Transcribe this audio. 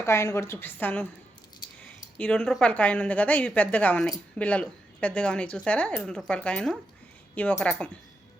Coin కూడా చూపిస్తాను. ఈ 2 రూపాయల కాయిన్ ఉంది కదా, ఇవి పెద్దగా ఉన్నాయి, బిళ్ళలు పెద్దగా ఉన్నాయి చూసారా? 2 రూపాయల కాయిన్ ఇవి ఒక రకం.